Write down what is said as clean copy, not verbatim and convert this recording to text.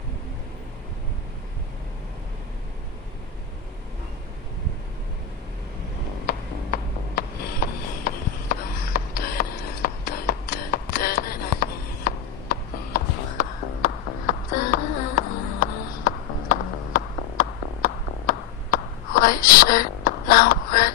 White shirt, now red.